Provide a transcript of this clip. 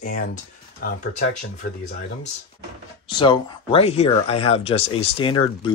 And protection for these items. So right here, I have just a standard